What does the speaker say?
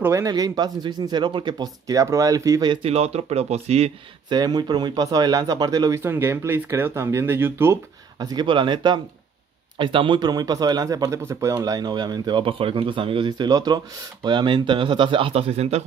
Probé en el Game Pass, si soy sincero, porque pues quería probar el FIFA y esto y lo otro, pero pues sí, se ve muy pero muy pasado de lanza. Aparte lo he visto en gameplays, creo, también de YouTube. Así que pues la neta está muy pero muy pasado de lanza. Aparte pues se puede online, obviamente, va para jugar con tus amigos y esto y lo otro. Obviamente, amigos, hasta 60.